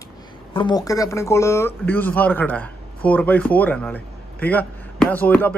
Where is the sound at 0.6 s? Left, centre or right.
Centre.